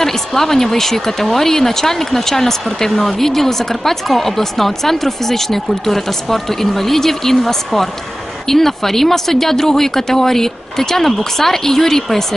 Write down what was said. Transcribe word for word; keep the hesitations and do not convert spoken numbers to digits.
Із плавання вищої категорії, начальник навчально-спортивного відділу Закарпатського обласного центру фізичної культури та спорту інвалідів «Інваспорт». Інна Фаріма, суддя другої категорії, Тетяна Буксар і Юрій Писар.